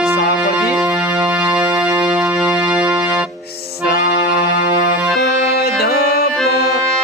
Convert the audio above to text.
સા પરથી સા પ ધ પ.